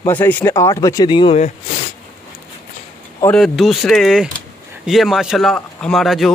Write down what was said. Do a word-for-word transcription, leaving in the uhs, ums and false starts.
बस इसने आठ बच्चे दिए हुए हैं। और दूसरे ये माशाल्लाह हमारा जो।